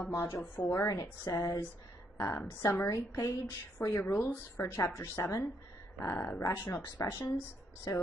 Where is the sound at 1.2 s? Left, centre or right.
Left.